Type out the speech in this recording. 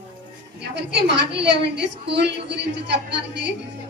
ఎవరికి మాటలు లేవండి స్కూల్ గురించి చెప్పడానికి.